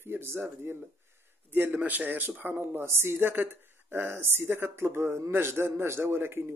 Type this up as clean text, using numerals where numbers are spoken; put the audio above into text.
فيا بزاف ديال المشاعر. سبحان الله، السيدة كتطلب النجده النجده، ولكن.